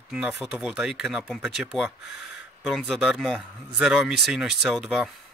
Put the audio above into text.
Na fotowoltaikę, na pompę ciepła. Prąd za darmo, zero emisyjność CO2.